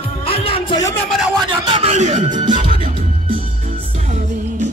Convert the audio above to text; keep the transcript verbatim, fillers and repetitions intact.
Alonzo, you remember that one? You remember? Sorry.